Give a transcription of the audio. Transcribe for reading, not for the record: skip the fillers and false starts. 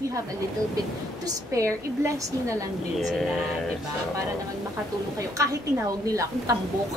You have a little bit to spare, i-bless nyo na lang din sila, diba? Para naman makatulong kayo kahit tinawag nila akong tambok.